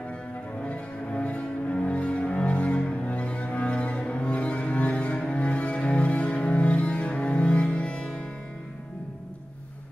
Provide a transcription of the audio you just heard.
(no speech)